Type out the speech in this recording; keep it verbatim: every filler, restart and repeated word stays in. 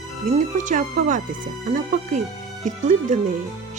Він не почав ховатися, а навпаки, підплив до неї.